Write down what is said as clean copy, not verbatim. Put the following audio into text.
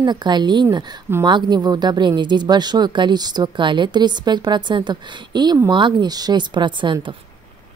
Калийно-магниевое удобрение. Здесь большое количество калия 35% и магний 6%.